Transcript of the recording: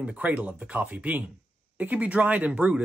The cradle of the coffee bean. It can be dried and brewed.